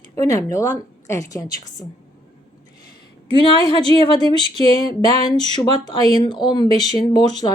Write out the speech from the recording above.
Önemli olan erken çıksın. Günay Hacıyeva demiş ki ben Şubat ayın 15'in borçlar.